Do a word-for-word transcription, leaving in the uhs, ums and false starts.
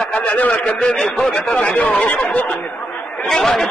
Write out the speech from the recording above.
خلي عليه ولا كلمني. والله.